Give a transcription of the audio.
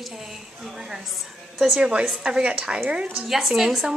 Day we rehearse. Does your voice ever get tired? Yes. Singing so